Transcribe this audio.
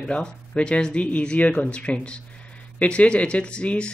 Graph, which has the easier constraints. It says HHC's